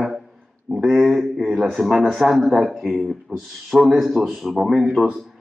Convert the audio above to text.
De la Semana Santa, que pues, son estos momentos.